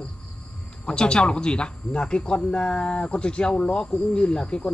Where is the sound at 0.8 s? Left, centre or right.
Left.